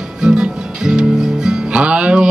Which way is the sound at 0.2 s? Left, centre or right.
Centre.